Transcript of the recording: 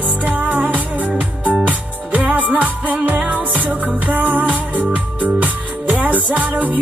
There's nothing else to compare. That side of you.